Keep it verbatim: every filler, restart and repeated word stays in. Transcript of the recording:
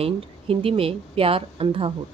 हिंदी में प्यार अंधा होता।